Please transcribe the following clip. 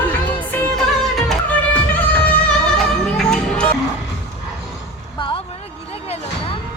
বাবা মনে হয় গিলে খেলো না।